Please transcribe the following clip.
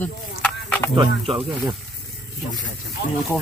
ចុចចុចគេ។